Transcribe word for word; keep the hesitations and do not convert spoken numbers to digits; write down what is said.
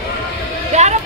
That.